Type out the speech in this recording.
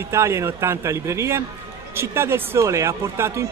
Italia in 80 librerie. Città del Sole ha portato in